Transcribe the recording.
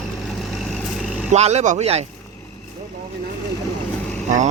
หวานเลยบอกผู้ใหญ่ อ๋อ